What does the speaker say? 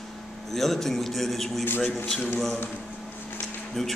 The other thing we did is we were able to neutralize.